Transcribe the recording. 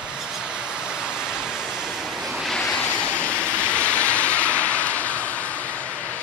(no speech)